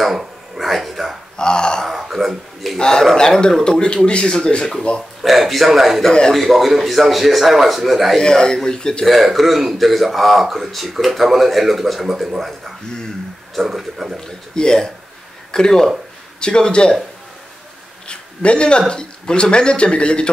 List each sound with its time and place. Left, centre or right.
0.6 s a sound: centre
1.3 s a sound: centre
1.9 s a sound: centre
2.8 s a man's voice: centre
5.2 s a man's voice: centre
8.2 s speech: centre
9.0 s a man's voice: centre
14.2 s speech: centre
18.0 s speech: left